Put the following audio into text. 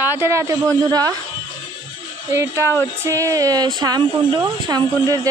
রাধে রাধে বন্ধুরা, এটা হচ্ছে শ্যামকুণ্ড। শ্যামকুণ্ডের।